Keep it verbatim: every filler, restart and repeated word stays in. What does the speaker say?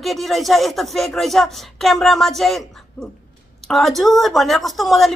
केटी रहेछ, यस्तो फेक रहेछ, क्यामेरामा चाहिँ हजुर भनेर कस्तो मजाले।